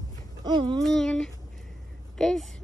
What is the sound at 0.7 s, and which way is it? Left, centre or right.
A woman's voice, centre.